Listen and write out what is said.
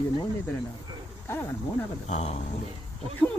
이제 노인네들은 따라가는 못 하거든. 아. 흉.